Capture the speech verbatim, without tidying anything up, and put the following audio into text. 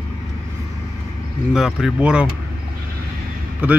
Да, приборов. Подожди.